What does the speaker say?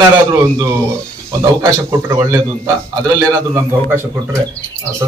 ಯಾರಾದ್ರೂ ಒಂದು ಅವಕಾಶ ಕೊಟ್ಟರೆ ಒಳ್ಳೇದು ಅಂತ. ಅದರಲ್ಲಿ ಏನಾದರೂ ನಮ್ಗೆ ಅವಕಾಶ ಕೊಟ್ಟರೆ.